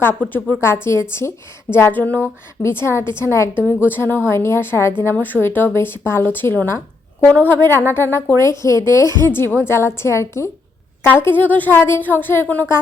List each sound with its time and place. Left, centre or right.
0.0 s speech: left
0.6 s a woman's voice: left
1.9 s a woman's voice: left
7.3 s a woman's voice: centre
7.9 s a woman's voice: left
9.0 s a woman's voice: right
9.3 s a woman's voice: left